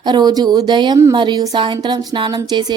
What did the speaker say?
రోజు ఉదయం మరియు సాయంత్రం స్నానం చేసే.